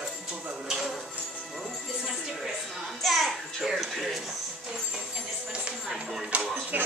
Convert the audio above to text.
This one's to Chris, Mom. Here, Chris. Thank you. And this one's to Mike. I'm going to Las.